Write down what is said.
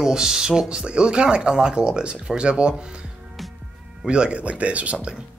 It will kind of like unlock a little bit. So like for example, we do like it like this or something.